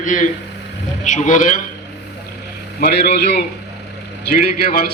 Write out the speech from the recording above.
శుభోదయం. మరి ఈరోజు జీడీకే 1.